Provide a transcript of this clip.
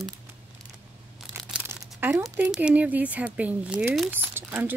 I don't think any of these have been used.